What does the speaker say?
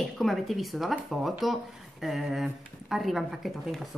E come avete visto dalla foto, arriva impacchettata in questo